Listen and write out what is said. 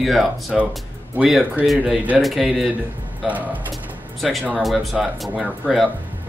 You out. So we have created a dedicated section on our website for winter prep.